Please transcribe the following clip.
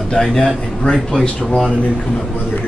Dinette, and great place to run in inclement weather here.